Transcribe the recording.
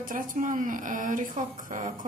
Tretman rihog.